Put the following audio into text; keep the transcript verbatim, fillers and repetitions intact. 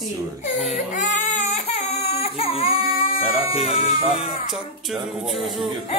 Será que vai deixar, cara? Será que eu vou conseguir, cara?